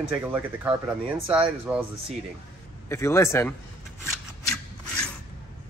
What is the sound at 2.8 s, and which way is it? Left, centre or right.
Speech, centre.